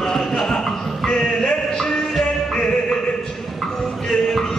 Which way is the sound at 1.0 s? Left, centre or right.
Left.